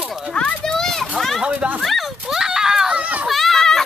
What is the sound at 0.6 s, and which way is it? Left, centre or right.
Speech, centre.